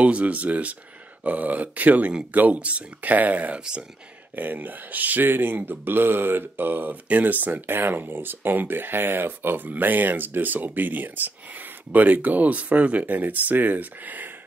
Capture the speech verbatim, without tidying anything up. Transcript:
Moses is uh, killing goats and calves and, and shedding the blood of innocent animals on behalf of man's disobedience. But it goes further and it says